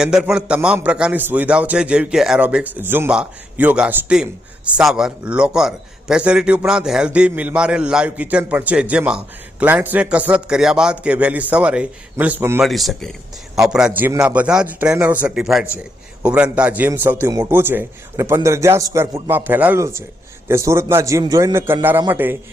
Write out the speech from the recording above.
અંદર પણ તમામ પ્રકારની સુવિધાઓ છે, જેવી કે aerobics, Zumba, yoga, steam, shower, locker facility ઉપરાંત હેલ્ધી મિલમાં લાઈવ કિચન પણ છે, જેમાં ક્લાયન્ટ્સને કસરત કર્યા બાદ કે વહેલી સવારે મિલ્સ પણ મળી શકે. આ ઉપરાંત જીમના બધા જ ટ્રેનરો સર્ટિફાઈડ છે. ઉપરાંત આ જીમ સૌથી મોટું છે અને 15,000 સ્ક્વેર ફૂટમાં ફેલાયેલું છે. તે સુરતના જીમ જોઈન કરનારા માટે.